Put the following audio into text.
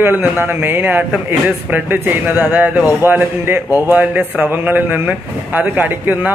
നിന്നാണ് മെയിനായിട്ടും ഇത് സ്പ്രെഡ് ചെയ്യുന്നത്. അതായത് വവ്വാലിന്റെ സ്രവങ്ങളിൽ നിന്ന് അത് കടിക്കുന്ന